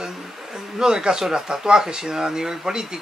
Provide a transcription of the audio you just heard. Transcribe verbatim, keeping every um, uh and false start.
No en el caso de los tatuajes, sino a nivel político.